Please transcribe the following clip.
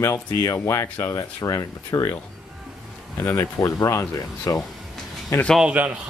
Melt the wax out of that ceramic material, and then they pour the bronze in. So, and it's all done.